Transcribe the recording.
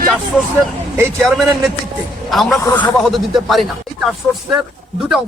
টাস্কফোর্সের এই চেয়ারম্যানের নেতৃত্বে আমরা কোনো সভা হতে দিতে পারি না। এই টাস্কফোর্সের দুটো।